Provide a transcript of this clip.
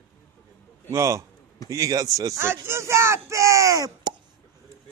No, che cazzo è A Giuseppe!